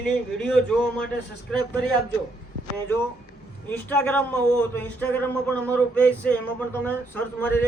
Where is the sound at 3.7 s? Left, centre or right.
Centre.